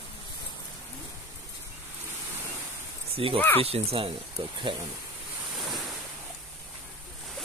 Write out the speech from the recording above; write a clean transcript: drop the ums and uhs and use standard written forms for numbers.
See, got fish inside, got crab or not?